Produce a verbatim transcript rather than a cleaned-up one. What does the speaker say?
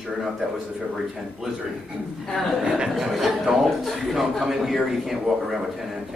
Sure enough, that was the February tenth blizzard. So I said, don't, you know, come in here, you can't walk around with ten,